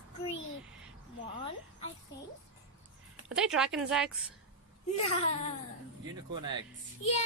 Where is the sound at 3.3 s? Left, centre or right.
Centre.